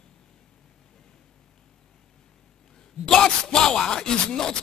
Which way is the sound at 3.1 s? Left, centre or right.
Centre.